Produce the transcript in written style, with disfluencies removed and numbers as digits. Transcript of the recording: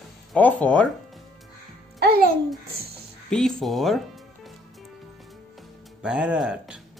O for orange. P for parrot.